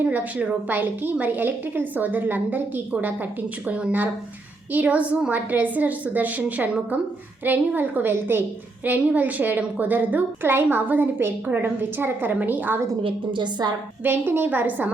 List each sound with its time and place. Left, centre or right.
0.0 s a woman's voice: right
3.7 s a woman's voice: right
14.0 s a woman's voice: right